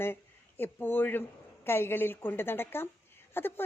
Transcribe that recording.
എപ്പോഴും കൈകളിൽ കൊണ്ട് നടക്കാം. അതുപോലെ.